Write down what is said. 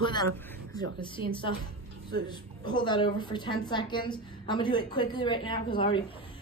Put that up so y'all can see and stuff. So just hold that over for 10 seconds. I'm gonna do it quickly right now because I already